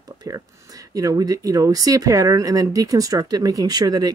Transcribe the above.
Up here. You know, we see a pattern and then deconstruct it, making sure that it